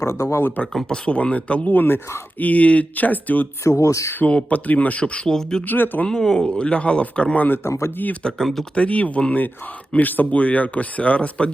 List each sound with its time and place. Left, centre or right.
0.0 s speech: left
0.9 s speech: left
1.7 s speech: left
2.4 s speech: left
3.6 s speech: left
4.3 s speech: left
5.3 s speech: centre
5.6 s speech: left
6.1 s speech: centre
7.6 s speech: left
8.2 s speech: centre
8.7 s speech: left